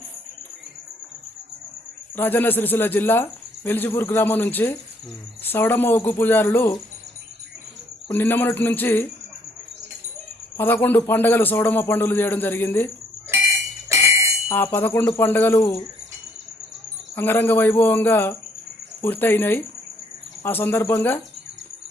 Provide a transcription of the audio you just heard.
రాజన్న సిరిసిల్ల జిల్లా వెలిజిపూర్ గ్రామం నుంచి సౌడమ్మ ఒగ్గు పూజారులు నిన్న మొన్నటి నుంచి 11 పండుగలు సౌడమ్మ పండుగలు చేయడం జరిగింది. ఆ 11 పండుగలు అంగరంగ వైభవంగా పూర్తయినాయి. ఆ సందర్భంగా.